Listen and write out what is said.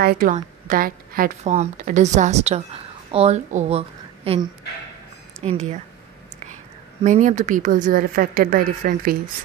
Cyclone that had formed a disaster all over in India. Many of the peoples were affected by different ways.